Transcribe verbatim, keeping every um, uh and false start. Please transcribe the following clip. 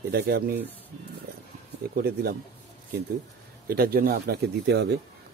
এটাকে আপনি এ করে দিলাম, কিন্তু এটার জন্য আপনাকে দিতে হবে।